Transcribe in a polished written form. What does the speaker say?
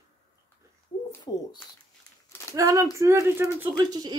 UFOs. Ja, natürlich, der wird so richtig.